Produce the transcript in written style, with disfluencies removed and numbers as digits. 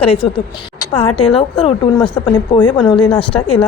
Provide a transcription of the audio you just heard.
करायचं होतं. पहाटे लवकर उठून मस्तपणे पोहे बनवले, नाश्ता केला.